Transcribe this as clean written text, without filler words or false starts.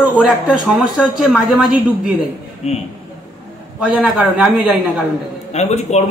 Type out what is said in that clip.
ওর একটা সমস্যা হচ্ছে মাঝে মাঝেই ডুব দিয়ে দেয় অজানা কারণে, আমিও জানি না কারণটা। আমি বলছি।